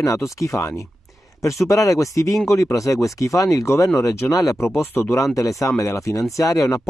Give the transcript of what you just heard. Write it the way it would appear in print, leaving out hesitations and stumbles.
Renato Schifani. Per superare questi vincoli, prosegue Schifani, il governo regionale ha proposto durante l'esame della finanziaria una